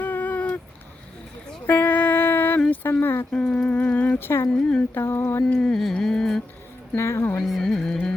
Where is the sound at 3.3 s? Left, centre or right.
Centre.